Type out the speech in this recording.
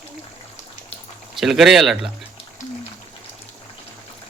చిలకరేయాలి అట్లా.